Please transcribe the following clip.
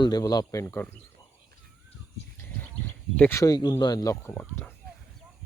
Development টেকসই উন্নয়ন লক্ষ্যমাত্রা।